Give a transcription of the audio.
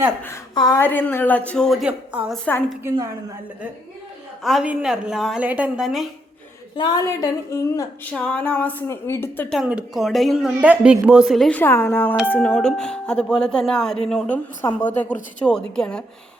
ആരെന്നുള്ള ചോദ്യം അവസാനിപ്പിക്കുന്നതാണ് നല്ലത്. ആ വിന്നർ ലാലേട്ടൻ തന്നെ. ലാലേട്ടൻ ഇന്ന് ഷാനവാസിനെ എടുത്തിട്ട് അങ്ങോട്ട് കൊടയുന്നുണ്ട്. ബിഗ് ബോസിൽ ഷാനവാസിനോടും അതുപോലെ തന്നെ ആര്യനോടും സംഭവത്തെക്കുറിച്ച് ചോദിക്കുകയാണ്.